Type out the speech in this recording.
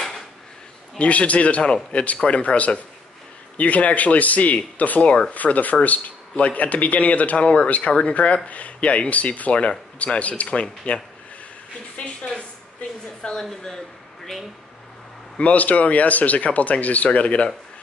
You should see the tunnel. It's quite impressive. You can actually see the floor for the first, like at the beginning of the tunnel where it was covered in crap. Yeah, you can see floor now. It's nice. It's clean. Yeah. Did you fish those things that fell into the drain? Most of them, yes. There's a couple things you still got to get out.